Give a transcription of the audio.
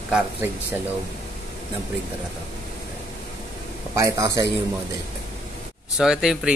Cartridge sa loob ng printer na to. So, papakita ko sa inyo yung model. So, ito yung printer.